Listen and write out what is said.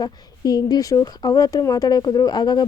ಈ ಇಂಗ್ಲೀಷು ಅವ್ರ ಹತ್ರ ಮಾತಾಡೋಕ್ಕೋದ್ರು ಆಗಾಗ.